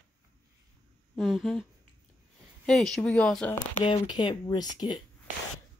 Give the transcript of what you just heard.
Mm-hmm. Hey, should we go outside? Yeah, we can't risk it.